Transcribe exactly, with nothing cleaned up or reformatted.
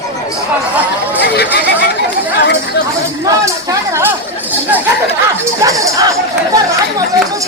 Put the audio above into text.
அம்மா, நான் கேக்குறேன்.